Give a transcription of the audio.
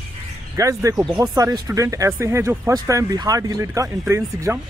Guys देखो, बहुत सारे स्टूडेंट ऐसे हैं जो first time Bihar DElEd का एंट्रेंस एग्जाम।